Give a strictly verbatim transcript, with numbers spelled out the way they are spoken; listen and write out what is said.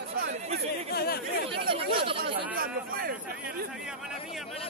Eso tiene que ser. Tenés que tener la pelota para hacer cambio, fue. No sabía, no sabía, mala mía, mala.